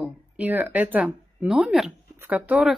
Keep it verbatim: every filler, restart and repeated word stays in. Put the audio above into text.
И это номер, в которых